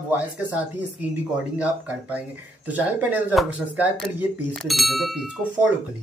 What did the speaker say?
Voice के साथ ही screen recording आप कर पाएंगे। तो चैनल पर नए चैनल को सब्सक्राइब कर लीजिए, पेज पे देख रहे हो तो पेज को फॉलो कर लीजिए।